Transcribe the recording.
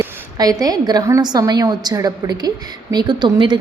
అయితే గ్రహణ సమయం వచ్చేటప్పటికి మీకు 9.